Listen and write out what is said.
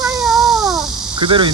그대로.